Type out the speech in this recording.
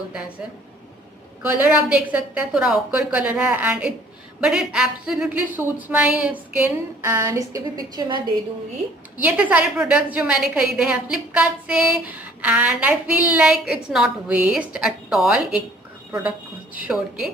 बोलते हैं इसे। कलर आप देख सकते हैं, थोड़ा ऑकर कलर है and it absolutely suits my skin and इसके भी पिक्चर मैं दे दूंगी। ये थे सारे प्रोडक्ट्स जो मैंने खरीदे हैं फ्लिपकार्ट से and I feel like it's not waste at all, एक प्रोडक्ट को छोड़ के।